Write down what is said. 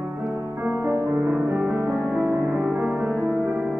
(no speech)